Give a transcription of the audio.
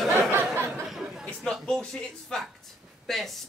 It's not bullshit, it's fact. Best.